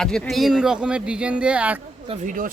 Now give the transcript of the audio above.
আজকে তিন রকমের ডিজাইন দিয়ে একটা ভিডিও।